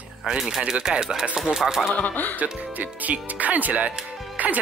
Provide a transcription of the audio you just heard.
而且你看这个盖子还松松垮垮的，就看起来。